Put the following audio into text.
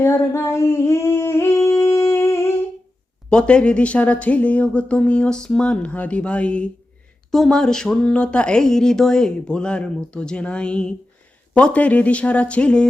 আর নাই। পথের দিশারা ছিলে ওগো তুমি ওসমান হাদি ভাই, তোমার শূন্যতা এই হৃদয়ে বলার মতো যে নাই। পথের দিশারা ছিলে।